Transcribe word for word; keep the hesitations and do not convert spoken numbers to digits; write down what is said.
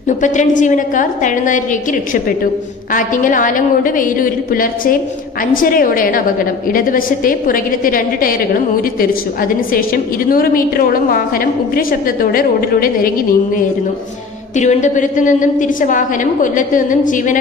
മുപ്പത്തിരണ്ട് ജീവനക്കാർ തലനാരിഴയ്ക്ക് രക്ഷപ്പെട്ടു. ആറ്റിങ്ങൽ ആലങ്ങോട് വെയിലൂരിൽ പുലർച്ചെ അഞ്ചരയോടെയാണ് അപകടം. ഇടതുവശത്തെ പുറകിലത്തെ രണ്ട് ടയറുകളും ഊരിത്തെറിച്ചു. അതിനുശേഷം ഇരുന്നൂറ് മീറ്ററോളം വാഹനം ഉഗ്രശബ്ദത്തോടെ റോഡിലൂടെ നിരങ്ങി നീങ്ങുകയായിരുന്നു. തിരുവനന്തപുരത്ത് നിന്നും തിരിച്ച വാഹനം കൊല്ലത്ത് നിന്നും ജീവന.